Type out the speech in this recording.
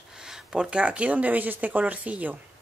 Porque aquí donde veis este colorcillo,